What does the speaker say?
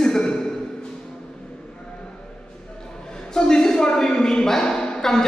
Is the thing. So this is what we mean by conjunction.